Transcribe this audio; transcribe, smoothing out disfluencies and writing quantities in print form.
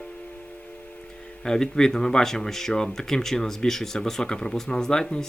Відповідно, ми бачимо, що таким чином збільшується висока пропускна здатність.